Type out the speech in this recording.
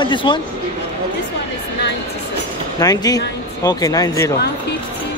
This one? This one is 90, sir. 90? 90. Okay, 90. 150.